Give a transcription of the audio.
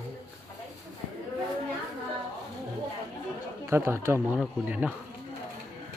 Ta tỏ cho món là của nhà nó.